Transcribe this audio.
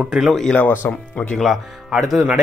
முற்றிலும் இலவசம். ஓகேங்களா? அடுத்தது.